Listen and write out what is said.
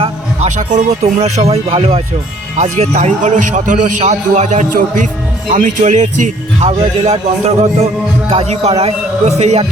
আশা করব তোমরা সবাই ভালো আছো। আজকে তারিখ হলো 17/7/2024। আমি চলে এসেছি হাওড়া জেলার অন্তর্গত কাজীপাড়ায়। তো সেই একটা